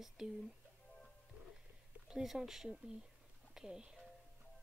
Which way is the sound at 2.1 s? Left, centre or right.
Centre.